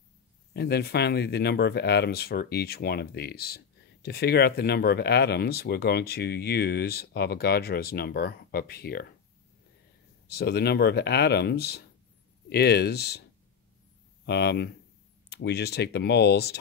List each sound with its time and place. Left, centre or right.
0.5 s speech: left
10.2 s speech: left
14.2 s speech: left